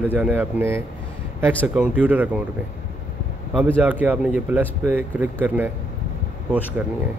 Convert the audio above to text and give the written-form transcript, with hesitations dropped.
जाना है अपने x account, Twitter account में। वहाँ पे जाके आपने ये प्लस पे क्लिक करना है, पोस्ट करनी है।